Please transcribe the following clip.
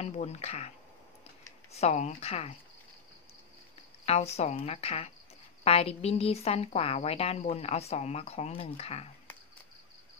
บนค่ะ2ค่ะ เอา2นะคะ ปลายริบบิ้นที่สั้นกว่าไว้ด้านบนเอา2มาคล้อง1ค่ะ